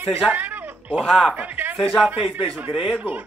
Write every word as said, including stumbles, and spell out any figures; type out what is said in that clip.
Você já... Ô, Rafa, você já fez beijo grego?